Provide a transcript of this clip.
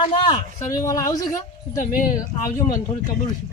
ના, સર્વે વાળા આવશે કે તો તમે આવજો, મને થોડી ખબર છે.